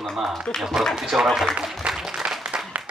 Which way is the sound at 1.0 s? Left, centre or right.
Centre.